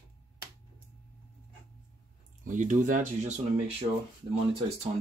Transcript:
When you do that, you just want to make sure the monitor is turned